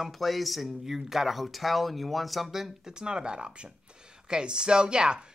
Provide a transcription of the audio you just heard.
Someplace and you got a hotel and you want something, it's not a bad option. Okay, so yeah.